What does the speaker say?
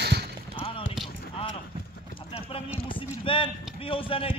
Ano, Niko, ano. A ten první musí být ven, vyhozený.